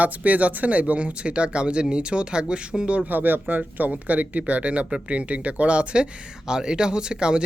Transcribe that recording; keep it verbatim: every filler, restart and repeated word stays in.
কাজ পেয়ে যাচ্ছেন এবং হচ্ছে এটা কামিজের নিচেও থাকবে সুন্দরভাবে আপনার চমৎকার একটি প্যাটার্ন আপনার প্রিন্টিংটা করা আছে। আর এটা হচ্ছে কামিজের।